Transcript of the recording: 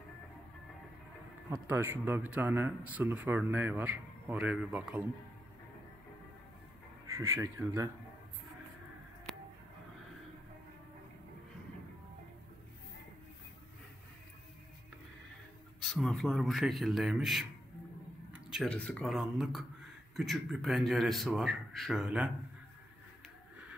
Hatta şurada bir tane sınıf örneği var. Oraya bir bakalım. Şu şekilde. Sınıflar bu şekildeymiş. İçerisi karanlık. Küçük bir penceresi var. Şöyle.